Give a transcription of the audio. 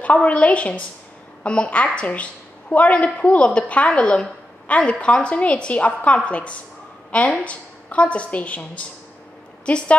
Power relations among actors who are in the pull of the pendulum and the continuity of conflicts and contestations. This